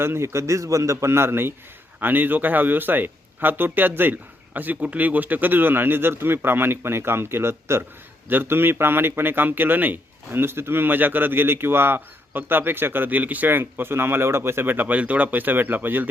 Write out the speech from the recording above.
हे कधीच बंद पडणार नाही आणि जो काही हा व्यवसाय हा तोट्यात जाईल अशी कुठलीही गोष्ट कधीच होणार नाही, जर तुम्ही प्रामाणिकपणे काम केलं तर. जर तुम्ही प्रामाणिकपणे काम केलं नाही आणि नुसते तुम्ही मजा करत गेले किंवा फक्त अपेक्षा करत गेले की शेळ्यांपासून आम्हाला एवढा पैसा भेटला पाहिजे, तेवढा पैसा भेटला पाहिजे.